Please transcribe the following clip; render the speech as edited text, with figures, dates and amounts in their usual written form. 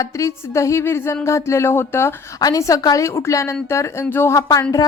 रात्रीच दही विरजन घातलेलं होतं आणि सकाळी उठल्यानंतर जो हा पांढरा